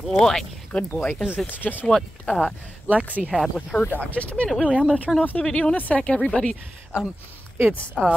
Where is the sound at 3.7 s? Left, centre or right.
Left.